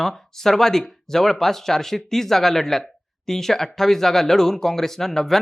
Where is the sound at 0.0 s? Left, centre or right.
Centre.